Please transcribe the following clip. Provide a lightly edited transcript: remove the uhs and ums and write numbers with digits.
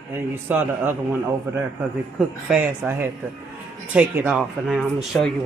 And you saw the other one over there because it cooked fast. I had to take it off, and now I'm going to show you.